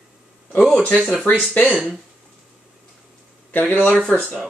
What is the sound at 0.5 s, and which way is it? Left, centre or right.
Speech, left.